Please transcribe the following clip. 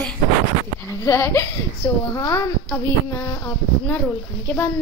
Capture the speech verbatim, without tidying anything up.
तीखा लग रहा है। सो, हाँ, अभी मैं आपको अपना रोल खाने के बाद।